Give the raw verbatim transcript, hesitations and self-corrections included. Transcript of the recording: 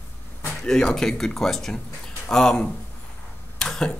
Yeah, okay, good question. Um,